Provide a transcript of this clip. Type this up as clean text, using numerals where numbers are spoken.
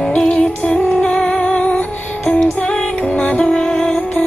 Need to know and take my breath.